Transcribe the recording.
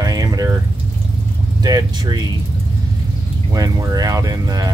Diameter dead tree when we're out in the